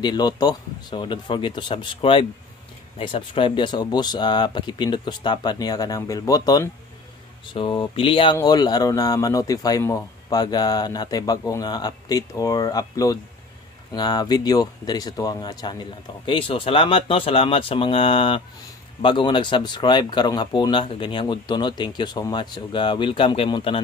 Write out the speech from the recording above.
Lotto. So don't forget to subscribe. Na-subscribe diya sa ubos, pakipindot ko sa tapad niya kanang bell button. So pili ang all aron na ma-notify mo pag natay bag-o nga update or upload nga video diri sa tuwang channel na to. Okay, so salamat, no, salamat sa mga bago nga nag-subscribe karong hapuna kaganihang udto, no. Thank you so much ug welcome kay mong tanan.